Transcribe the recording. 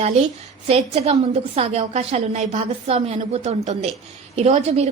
స్వేచ్ఛగా ముందుకు సాగే అవకాశాలు ఉన్నాయి. భాగస్వామి అనుభూతి ఉంటుంది. ఈ రోజు మీరు.